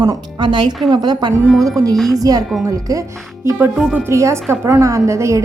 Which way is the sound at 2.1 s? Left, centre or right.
Right.